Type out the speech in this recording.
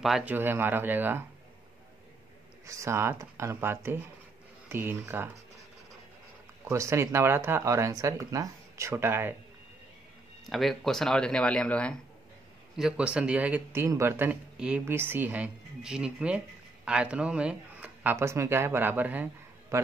अनुपात जो है हमारा हो जाएगा 7:3 का। क्वेश्चन इतना बड़ा था और आंसर इतना छोटा है। अब एक क्वेश्चन और देखने वाले हम लोग हैं। जो क्वेश्चन दिया है कि तीन बर्तन ABC हैं जिनमें आयतनों में आपस में क्या है, बराबर हैं।